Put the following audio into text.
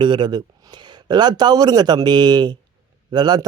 விடுகிறது. இதெல்லாம் தவறுங்க தம்பி, இதெல்லாம்.